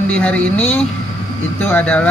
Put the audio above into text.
Di hari ini itu adalah.